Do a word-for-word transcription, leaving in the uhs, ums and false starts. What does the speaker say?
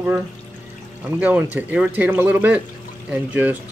I'm going to irritate them a little bit and just